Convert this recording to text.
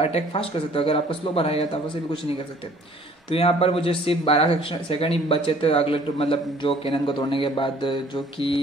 Attack fast कर सकते हो। अगर आपको स्लो पर आएगा तो आप उसे भी कुछ नहीं कर सकते। तो यहाँ पर मुझे सिर्फ 12 सेकंड ही बचे थे अगले मतलब जो कैनन को तोड़ने के बाद, जो कि।